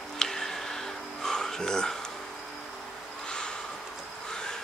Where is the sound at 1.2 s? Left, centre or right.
Centre.